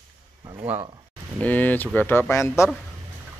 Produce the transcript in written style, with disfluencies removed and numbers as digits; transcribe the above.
Manual. Ini juga ada Panther.